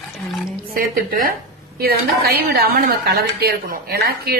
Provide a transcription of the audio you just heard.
சேர்த்துட்டு இதை வந்து கைவிடாம நம்ம கலரிட்டே இருக்கணும். ஏன்னா கீழே